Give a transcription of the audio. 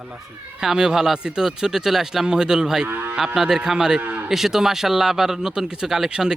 হ্যাঁ, আমিও ভালো আছি। তো ছুটে চলে আসলাম মহিদুল ভাই আপনাদের খামারে এসে তো মাশাআল্লাহ আবার নতুন কিছু কালেকশন।